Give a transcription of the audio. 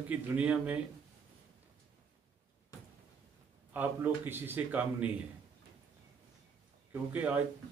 की दुनिया में आप लोग किसी से कम नहीं है, क्योंकि आज।